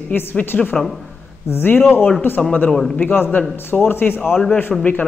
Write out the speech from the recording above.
Is switched from 0 volt to some other volt, because the source is always should be